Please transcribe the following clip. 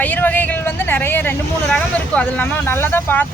பயிர் வகைகள் வந்து நிறைய 2-3 ரகம் இருக்கும். அதில் நம்ம நல்லதாக பார்த்து.